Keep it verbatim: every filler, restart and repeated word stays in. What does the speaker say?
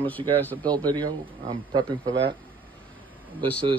Promise you guys the build video. I'm prepping for that. This is